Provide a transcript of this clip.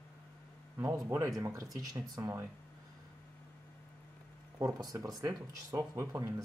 но с более демократичной ценой. Корпус и браслет у часов выполнены.